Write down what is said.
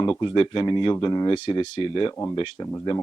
99 depreminin yıl dönümü vesilesiyle 15 Temmuz.